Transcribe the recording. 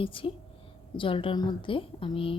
নিয়েছি। জলটার মধ্যে আমি